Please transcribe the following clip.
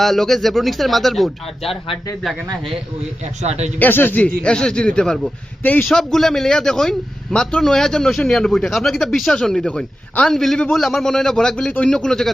লগে জেব্রনিক্সের মাদারবোর্ড। আর যার hard drive লাগে না, হে ওই 128 জিবি এসএসডি নিতে পারবো। তো এই সবগুলা মিলিয়া দেখুন মাত্র 9,999 টাকা। আপনার কিন্তু বিশ্বাস হননি? দেখুন, আনবিলিভেবল। আমার মনে হয় না বরাক ভ্যালিত অন্য কোনো জায়গা।